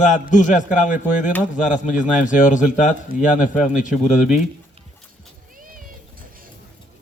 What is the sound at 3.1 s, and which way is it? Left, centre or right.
Speech, right.